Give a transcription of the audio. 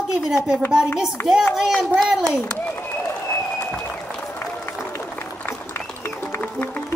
Give it up, everybody. Miss Dell Ann Bradley.